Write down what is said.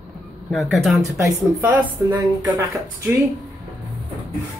Now go down to basement first and then go back up to G.